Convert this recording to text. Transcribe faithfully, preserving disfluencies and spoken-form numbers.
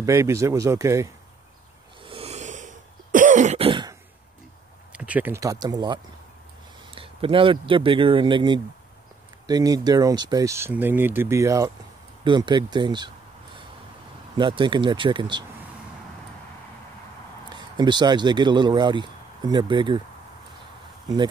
Babies, it was okay. The chickens taught them a lot. But now they're, they're bigger and they need, they need their own space and they need to be out doing pig things, not thinking they're chickens. And besides, they get a little rowdy and they're bigger and they